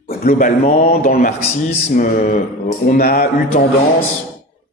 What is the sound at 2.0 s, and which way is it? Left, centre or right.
A man's voice, left.